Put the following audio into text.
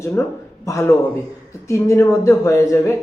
জন্য ভালো হবে। তো 3 দিনের মধ্যে হয়ে যাবে।